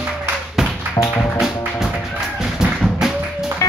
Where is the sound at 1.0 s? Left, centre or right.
Left.